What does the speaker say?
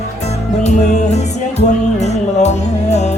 มันเหมือนเสียงคนร้องไห้